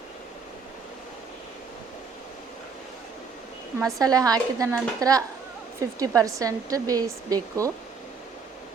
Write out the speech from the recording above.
ಮಸಾಲೆ ಹಾಕಿದ ನಂತರ 50% ಬೇಯಿಸಬೇಕು.